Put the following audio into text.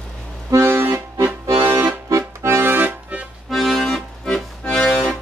(no speech)